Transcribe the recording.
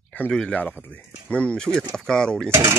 الحمد لله على فضله. المهم شوية الأفكار والإنسان.